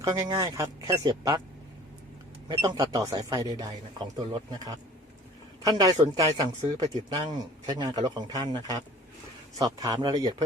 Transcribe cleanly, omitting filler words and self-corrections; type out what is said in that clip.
ก็ง่ายๆครับ แค่เสียบปลั๊ก ไม่ต้องตัดต่อสายไฟใดๆนะของตัวรถนะครับ ท่านใดสนใจสั่งซื้อไปติดตั้งใช้งานกับรถของท่านนะครับ สอบถามรายละเอียดเพิ่ม